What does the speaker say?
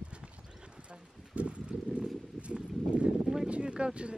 Where do you go to the